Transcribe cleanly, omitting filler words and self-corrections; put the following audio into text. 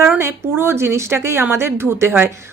কারণে পুরো জিনিসটাকেই আমাদের ধুতে হয়।